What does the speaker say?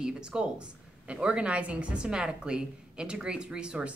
Its goals, and organizing systematically integrates resources.